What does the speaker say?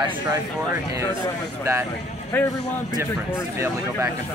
I strive for is that difference, to be able to go back and